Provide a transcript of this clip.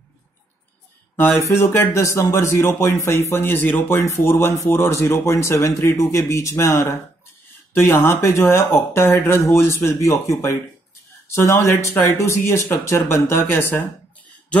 Now if you look at this number 0.51, ये 0.414 और 0.732 के बीच में आ रहा है, तो यहाँ पे जो है octahedral holes will be occupied. So now let's try to see ये स्ट्रक्चर बनता कैसा है। जो